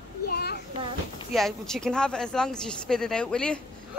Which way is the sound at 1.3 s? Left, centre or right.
Centre.